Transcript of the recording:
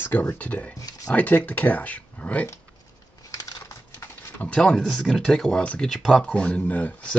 Discovered today. I take the cash, all right? I'm telling you, this is going to take a while, so get your popcorn and set.